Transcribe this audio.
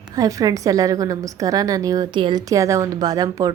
Hi friends, ಎಲ್ಲರಿಗೂ ನಮಸ್ಕಾರ. ನಾನು ಇವತ್ತು ಹೆಲ್ತಿಯಾದ ಒಂದು ಬಾದಾಮ್ ಪೌಡ್ರ್.